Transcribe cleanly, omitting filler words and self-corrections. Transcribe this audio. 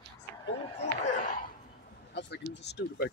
Old Corvair. I was thinking it was a Studebaker.